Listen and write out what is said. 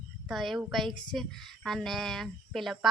તો એવું કંઈક છે. અને પેલા.